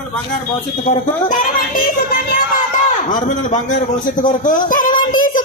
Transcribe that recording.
బంగారు భవిష్యత్తు కొరకు, ఆడపిల్లల బంగారు భవిష్యత్తు కొరకు. తెరవండి.